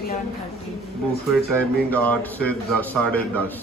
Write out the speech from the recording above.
11:30। Buffet timing 8 से 10, 10:30।